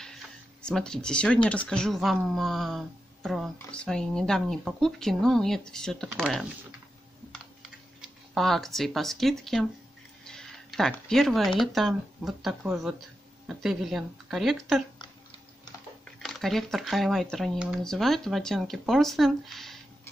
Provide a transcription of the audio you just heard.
Смотрите, сегодня расскажу вам про свои недавние покупки. Ну, это все такое по акции, по скидке. Так, первое это вот такой вот от Eveline корректор. Корректор хайлайтер они его называют, в оттенке Porcelain.